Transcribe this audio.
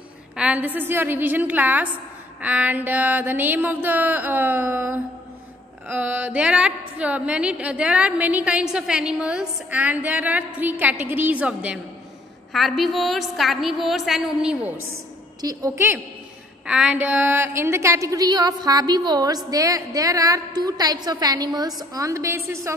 And this is your revision class, and the name of the there are many kinds of animals, and there are three categories of them: herbivores, carnivores and omnivores. Okay. And in the category of herbivores, there are two types of animals on the basis of